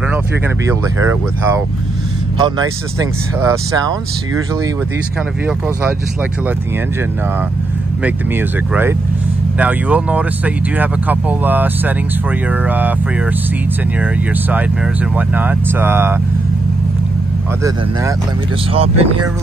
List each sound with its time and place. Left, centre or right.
3.0 s speech: centre
8.0 s speech: centre
15.1 s speech: centre
18.7 s speech: centre